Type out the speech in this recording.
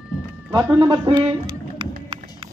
Platoon number 3.